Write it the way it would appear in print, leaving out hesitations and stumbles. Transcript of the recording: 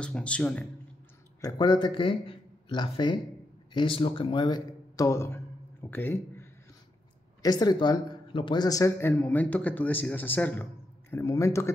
Funcionen. Recuérdate que la fe es lo que mueve todo, ¿ok? Este ritual lo puedes hacer en el momento que tú decidas hacerlo. En el momento que